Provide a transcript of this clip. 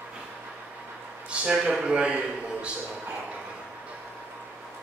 Se kapinga mour se ma.